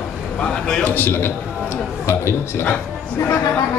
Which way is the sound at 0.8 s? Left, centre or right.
Left.